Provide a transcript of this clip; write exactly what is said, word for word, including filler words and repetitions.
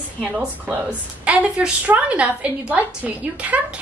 Handles close. And if you're strong enough and you'd like to, you can